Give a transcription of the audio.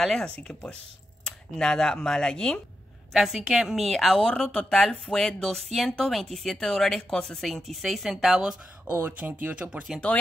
Así que pues nada mal allí. Así que mi ahorro total fue $227 con 66 centavos o 88%.